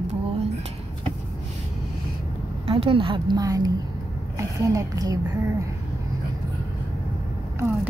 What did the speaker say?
Bought. I don't have money. I cannot give her. Oh,